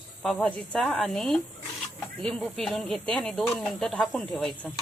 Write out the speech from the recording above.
पावभाजीचा आणि लिंबू पिळून घेते आणि 2 मिनटं ढाकून ठेवायचं.